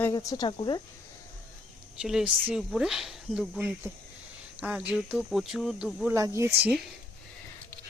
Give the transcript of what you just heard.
হয়ে গেছে ঠাকুরের, চলে এসেছি উপরে দুব্বো নিতে। আর যেহেতু প্রচুর দুব্বো লাগিয়েছি।